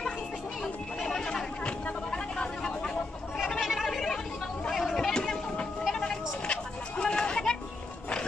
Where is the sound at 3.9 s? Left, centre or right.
Centre.